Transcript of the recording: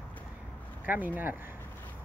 Caminar.